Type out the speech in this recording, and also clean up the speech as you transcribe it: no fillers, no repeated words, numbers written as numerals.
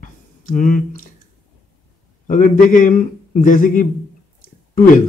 अगर देखें जैसे कि 12।